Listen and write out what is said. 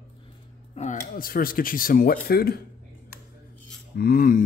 All right, let's first get you some wet food.